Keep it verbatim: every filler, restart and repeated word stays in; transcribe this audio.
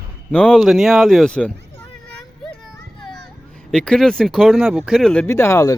Ne oldu? Niye ağlıyorsun? Kornam kırıldı. E kırılsın, korna bu. Kırılır, bir daha alır.